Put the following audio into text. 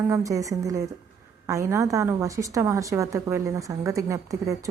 చేసింది లేదు. అయినా తాను వశిష్ఠ మహర్షి వద్దకు వెళ్ళిన సంగతి జ్ఞప్తికి తెచ్చు.